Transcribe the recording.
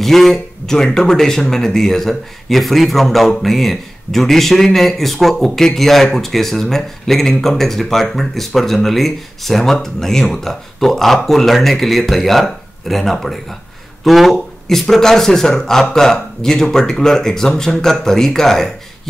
ये जो इंटरप्रिटेशन मैंने दी है सर, ये free from doubt नहीं है। जुडिशरी ने इसको ओके किया है कुछ केसेस में, लेकिन income tax department इस पर जनरली सहमत नहीं होता, तो आपको लड़ने के लिए तैयार रहना पड़ेगा। तो इस प्रकार से सर आपका ये जो पर्टिकुलर एग्जम्पशन का तरीका है।